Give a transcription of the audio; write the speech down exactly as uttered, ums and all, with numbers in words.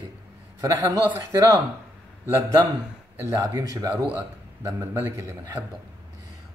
فنحن بنوقف احترام للدم اللي عم يمشي بعروقك، دم الملك اللي بنحبه.